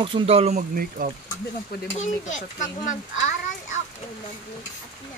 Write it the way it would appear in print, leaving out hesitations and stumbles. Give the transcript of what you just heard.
Magsundalo mag-makeup. Hindi man pwede mag-makeup sa Hindi, pag training. mag-aral ako, mag-make up na.